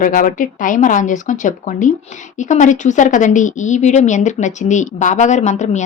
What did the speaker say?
కాబట్టి timer on చేసుకొని చెప్పుకోండి. ఇక మరి చూసారు కదండి, ఈ వీడియో మీ అందరికి నచ్చింది, బాబాగారి మంత్రం మీ